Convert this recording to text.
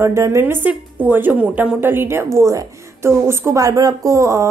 डर्मेड में सिर्फ जो मोटा मोटा लीड है वो है, तो उसको बार बार आपको।